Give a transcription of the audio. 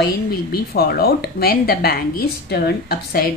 Coin will be fall out when the bank is turned upside.